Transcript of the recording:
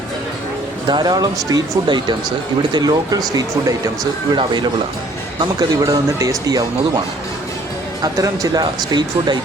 ധാരാളം street food items, ഇവിടുത്തെ local street food items ഇവിടെ അവൈലബിൾ ആണ്. നമുക്കത് ഇവിടെ നിന്ന് ടേസ്റ്റ് ചെയ്യാവുന്നതുമാണ്. അത്തരം ചില സ്ട്രീറ്റ് ഫുഡ്.